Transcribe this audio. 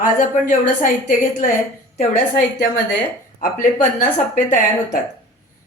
आज आपण जेवढं साहित्य घेतलंय तेवढ्या साहित्यामध्ये आपले 50 आप्पे तयार होतात.